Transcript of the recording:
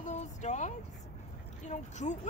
Those dogs? You know, Coot.